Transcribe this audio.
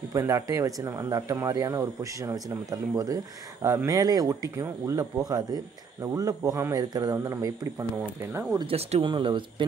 இப்போ இந்த அட்டையை வச்சு நம்ம அந்த அட்டை மாதிரியான ஒரு பொசிஷனை வச்சு நம்ம தள்ளும்போது மேலே ஒட்டிக்கும், உள்ளே போகாது. அந்த உள்ளே போகாமல் இருக்கிறத வந்து நம்ம எப்படி பண்ணுவோம் அப்படின்னா, ஒரு ஜஸ்ட்டு ஒன்றும் இல்லை, பென்.